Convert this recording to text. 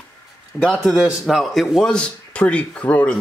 Got to this. Now, it was pretty corroded.